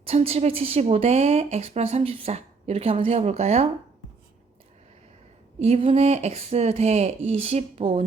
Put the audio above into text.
1775 대 x 플러스 34 이렇게 한번 세어볼까요? 2분의 x 대 25.